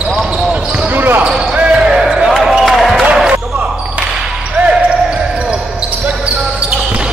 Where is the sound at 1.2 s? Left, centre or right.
Centre.